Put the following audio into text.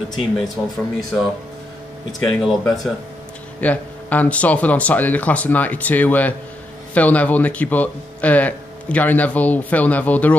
The teammates want from me, so it's getting a lot better. Yeah, and Salford on Saturday, the class of '92, Phil Neville, Nicky Butt, Gary Neville, Phil Neville, they're